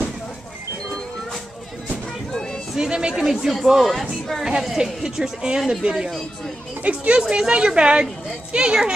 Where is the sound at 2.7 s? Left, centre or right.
Centre.